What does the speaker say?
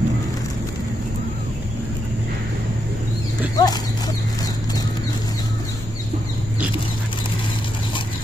What?